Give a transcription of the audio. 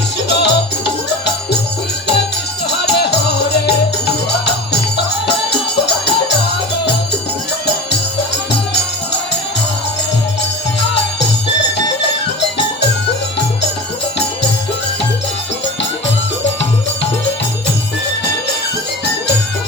Krishna Krishna Krishna Hare Hare.